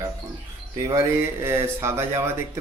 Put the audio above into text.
এখন তো এবারে সাদা জাভা দেখতে।